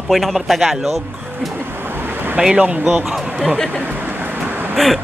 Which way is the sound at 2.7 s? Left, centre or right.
Right.